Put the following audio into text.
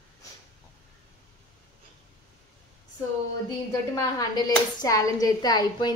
So దీంతో మా 100 layers challenge అయితే అయిపోయింది.